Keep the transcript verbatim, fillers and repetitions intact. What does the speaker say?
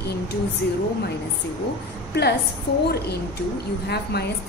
Into zero minus zero plus four into you have minus.